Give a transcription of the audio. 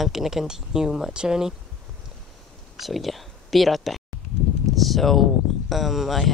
I'm gonna continue my journey. So yeah, be right back. So I